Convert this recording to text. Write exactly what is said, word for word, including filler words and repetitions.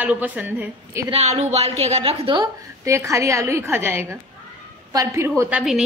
आलू पसंद है, इतना आलू उबाल के अगर रख दो तो ये खाली आलू ही खा जाएगा, पर फिर होता भी नहीं।